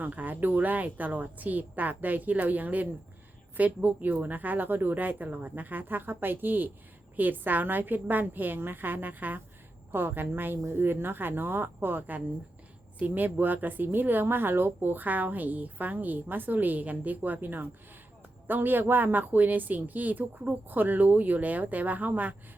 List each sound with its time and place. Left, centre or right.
0.0 s speech: right